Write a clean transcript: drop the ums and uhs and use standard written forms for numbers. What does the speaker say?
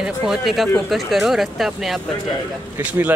पहुंचने का फोकस करो, रास्ता अपने आप बन जाएगा। Kashmir.